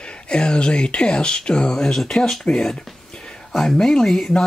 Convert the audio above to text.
as a test bed. I'm mainly not